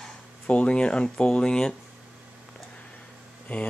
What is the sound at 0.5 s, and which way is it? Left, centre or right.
Speech, left.